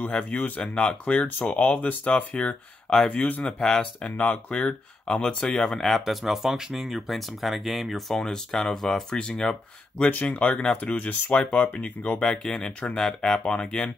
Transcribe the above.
Have used and not cleared. So all of this stuff here I have used in the past and not cleared. Let's say you have an app that's malfunctioning, you're playing some kind of game, your phone is kind of freezing up, glitching. All you're gonna have to do is just swipe up and you can go back in and turn that app on again.